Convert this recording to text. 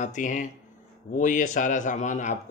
आती हैं, वो ये सारा सामान आपको।